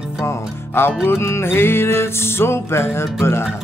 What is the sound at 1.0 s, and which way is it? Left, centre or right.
Music, left.